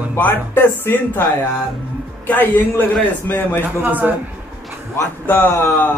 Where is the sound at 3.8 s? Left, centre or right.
Right.